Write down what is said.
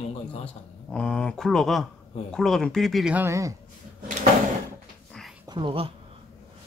뭔가 이상하지 않나요? 쿨러가 네. 쿨러가 좀 삐리삐리하네. 쿨러가.